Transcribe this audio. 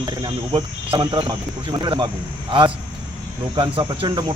आम्ही उभं मंत्रालय मागू, कृषी मंत्रालय मागू. आज लोकांचा प्रचंड मोठा.